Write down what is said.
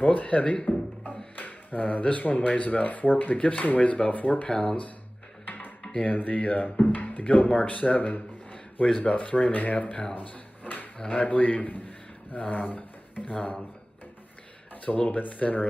Both heavy. This one weighs about four, the Gibson weighs about 4 pounds, and the Guild Mark 7 weighs about 3.5 pounds. And I believe it's a little bit thinner.